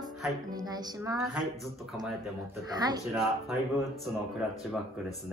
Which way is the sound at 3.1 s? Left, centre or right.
Centre.